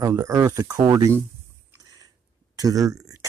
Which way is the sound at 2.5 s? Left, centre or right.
Right.